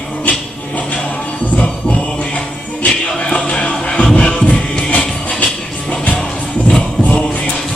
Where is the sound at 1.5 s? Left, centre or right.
Left.